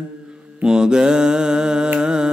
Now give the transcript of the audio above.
ሞገስ።